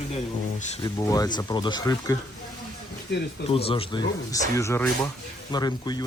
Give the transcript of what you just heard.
Ось відбувається продаж рибки. Тут завжди свіжа риба на ринку.